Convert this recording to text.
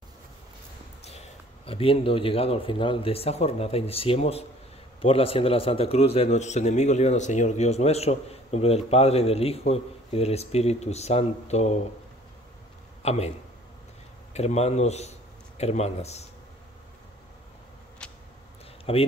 Habiendo llegado al final de esta jornada, iniciemos por la señal de la Santa Cruz de nuestros enemigos, líbranos, Señor Dios nuestro, en nombre del Padre, del Hijo y del Espíritu Santo. Amén. Hermanos, hermanas, habiendo